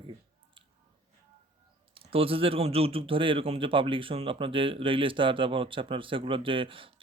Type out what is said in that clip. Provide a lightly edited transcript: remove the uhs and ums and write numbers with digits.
তো হচ্ছে যে এরকম যুগ যুগ ধরে এরকম যে পাবলিকেশন আপনার যে ডেইলি স্টার, তারপর হচ্ছে আপনার সেকুলার যে।